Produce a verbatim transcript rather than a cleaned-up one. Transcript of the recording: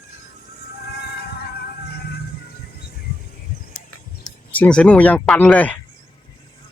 สิ่งเสนูยังปันเลย